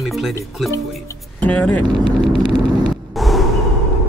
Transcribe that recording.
Let me play that clip for you. Smell that?